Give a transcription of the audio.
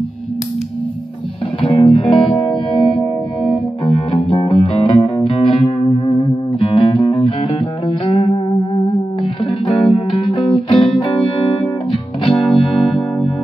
(no speech)